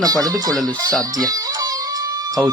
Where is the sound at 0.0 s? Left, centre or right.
Right.